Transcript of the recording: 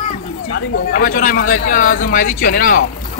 Vào chỗ này mọi người dừng máy di chuyển thế nào.